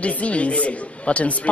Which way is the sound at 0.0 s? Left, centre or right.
Left.